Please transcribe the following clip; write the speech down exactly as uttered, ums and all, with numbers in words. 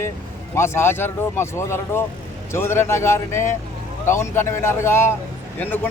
మా సహచరుడు, మా సోదరుడు చౌదరన్న గారిని టౌన్ కన్వీనర్గా ఎన్నుకు.